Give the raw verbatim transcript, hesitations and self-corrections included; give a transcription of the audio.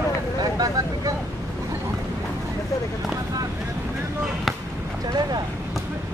चलेगा।